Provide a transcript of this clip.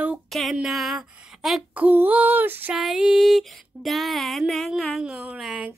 Ukena, ekuo shai, da enengang orang.